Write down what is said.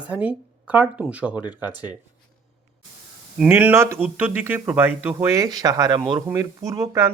রাজধানী খার্তুম শহরের কাছে। নীলনদ উত্তর দিকে প্রবাহিত হয়ে সাহারা মরুভূমির পূর্ব প্রান্ত।